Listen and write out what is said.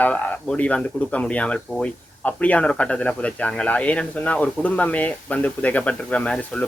பொடி வந்து கொடுக்க முடியாமல் போய் அப்படியான ஒரு கட்டத்தில் புதைச்சாங்களா? ஏன்னு சொன்னால் ஒரு குடும்பமே வந்து புதைக்கப்பட்டிருக்கிற மாதிரி.